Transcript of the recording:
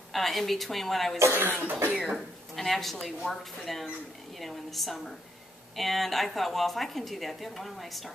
In between what I was doing here, and actually worked for them, you know, in the summer. And I thought, well, if I can do that there, why don't I start